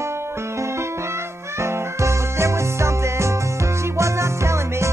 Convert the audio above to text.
But there was something she was not telling me.